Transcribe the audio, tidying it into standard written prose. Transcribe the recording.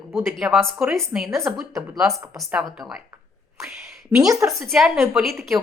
Буде для вас корисний. Не забудьте, будь ласка, поставити лайк. Міністр соціальної політики.